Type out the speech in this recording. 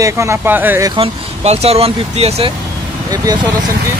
এখন পালচাৰ 150 আছে, ABSত আছে নেকি?